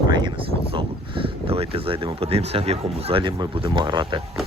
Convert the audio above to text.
України з футзалу. Давайте зайдемо, подивимося, в якому залі ми будемо грати.